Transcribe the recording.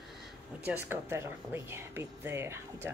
We just got that ugly bit there. We don't